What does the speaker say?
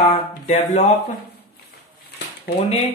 Develop होने।